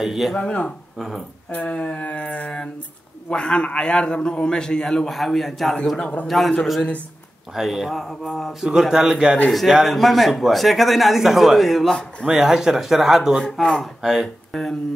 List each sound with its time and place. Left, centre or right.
0.0 s a man's voice: centre
0.4 s a man's voice: centre
0.9 s a man's voice: centre
1.5 s a sound: left
3.3 s a man's voice: centre
7.5 s a man's voice: centre
8.6 s a man's voice: centre
12.3 s a man's voice: centre
13.4 s a man's voice: centre
14.0 s a man's voice: centre
14.5 s speech: centre